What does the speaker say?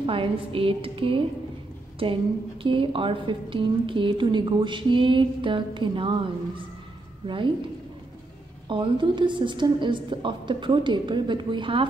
Files 8K, 10K or 15K to negotiate the canals, right? Although the system is of the ProTaper, but we have